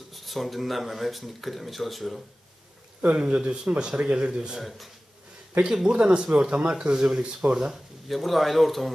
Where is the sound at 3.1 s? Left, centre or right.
Right.